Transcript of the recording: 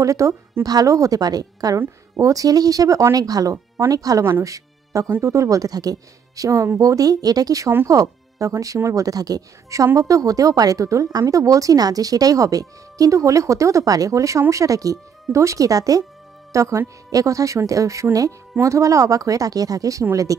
হলে তো ভালো হতে পারে, কারণ ও ছেলে হিসেবে অনেক ভালো, অনেক ভালো মানুষ। তখন তুতুল বলতে থাকে, বৌদি এটা কি সম্ভব? তখন শিমুল বলতে থাকে, সম্ভব তো হতেও পারে তুতুল, আমি তো বলছি না যে সেটাই হবে, কিন্তু হলে হতেও তো পারে, হলে সমস্যাটা কি, দোষ কি তাতে? তখন একথা শুনে মধুবালা অবাক হয়ে তাকিয়ে থাকে শিমুলের দিকে।